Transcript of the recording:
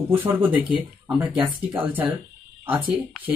উপসর্গ দেখে আমরা গ্যাস্ট্রিক আলসার আছে সেই।